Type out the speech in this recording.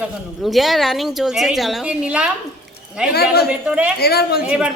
যা রানিং চলছে, চালাও। নিলাম, এই গেল ভেতরে। এবার বলছি। এবার।